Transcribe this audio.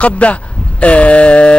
Warqadda.